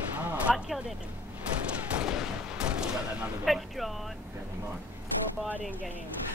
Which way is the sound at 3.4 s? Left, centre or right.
Centre.